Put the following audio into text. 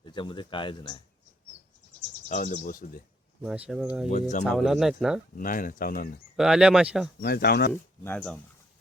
त्याच्यामध्ये कायच नाही. जाऊन दे, बसू दे. माशा बघा. हे मध जमा करू. चावणार नाहीत ना? नाही नाही, चावणार नाही. आल्या माशा. नाही चावणार, नाही चावणार.